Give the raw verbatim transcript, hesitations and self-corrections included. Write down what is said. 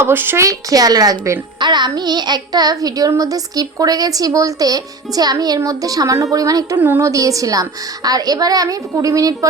অবশ্যই খেয়াল রাখবেন। আর আমি একটা ভিডিওর মধ্যে স্কিপ করে গেছি বলতে যে আমি এর মধ্যে সামান্য পরিমাণে একটু নুনও দিয়েছিলাম। আর এবারে আমি কুড়ি মিনিট পর।